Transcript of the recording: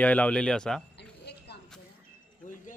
लावलेली असा.